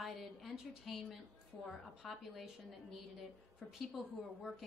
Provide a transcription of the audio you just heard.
Entertainment for a population that needed it, for people who were working.